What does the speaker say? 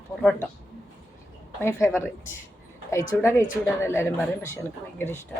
Parotta my favourite. കഴിച്ചുകൂടാ കഴിച്ചുകൂടാ എന്ന് എല്ലാവരും പറയും, പക്ഷെ എനിക്ക് ഭയങ്കര ഇഷ്ടമാണ്.